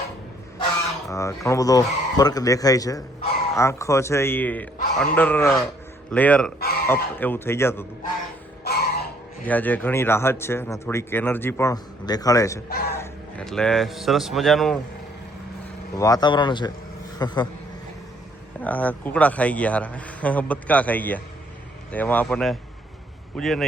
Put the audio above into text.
ઘણો બધો ફરક દેખાય છે. આંખો છે એ under layer up એવું થઈ જતું હતું, જ્યાં જે ઘણી રાહત છે અને થોડીક એનર્જી પણ દેખાડે છે. એટલે સરસ મજાનું વાતાવરણ છે. આ કુકડા ખાઈ ગયા હારા, બતકા ખાઈ ગયા, તો એમાં આપણને પૂજે નહીં.